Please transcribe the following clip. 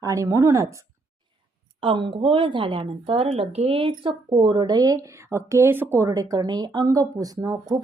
आणि म्हणूनच अंघोळ झाल्यानंतर लगेच केस कोरडे करणे, अंग पुसणं खूप.